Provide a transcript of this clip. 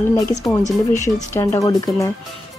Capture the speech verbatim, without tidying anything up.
ഉണ്ടാക്കിയ സ്പോഞ്ചിന്റെ ബ്രഷ് വെച്ചിട്ടാണ് കേട്ടോ കൊടുക്കുന്നത്.